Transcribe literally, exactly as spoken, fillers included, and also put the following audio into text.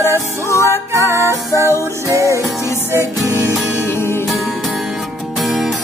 Para sua casa urgente seguir.